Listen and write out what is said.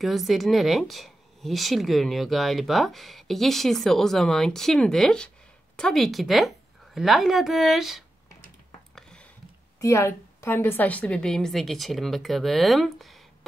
Gözleri ne renk? Yeşil görünüyor galiba. Yeşilse o zaman kimdir? Tabii ki de Layla'dır. Diğer pembe saçlı bebeğimize geçelim bakalım.